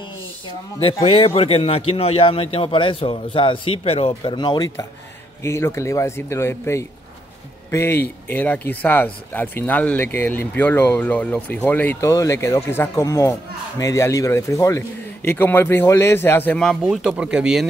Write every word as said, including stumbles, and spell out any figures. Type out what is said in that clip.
Después, porque aquí no, ya no hay tiempo para eso. O sea, sí, pero, pero no ahorita. Y lo que le iba a decir de lo de Pey. Pey era quizás, al final de que limpió lo, lo, los frijoles y todo, le quedó quizás como media libra de frijoles. Y como el frijol se hace más bulto porque viene.